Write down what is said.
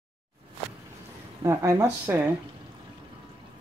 Now, I must say,